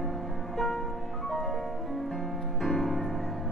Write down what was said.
(no speech)